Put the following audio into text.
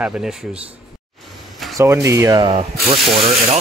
Having issues. So in the work order, it